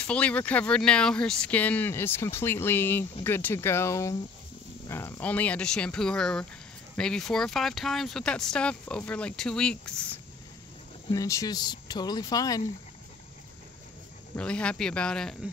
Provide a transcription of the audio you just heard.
Fully recovered now. Her skin is completely good to go. Only had to shampoo her maybe 4 or 5 times with that stuff over like 2 weeks. And then she was totally fine. Really happy about it.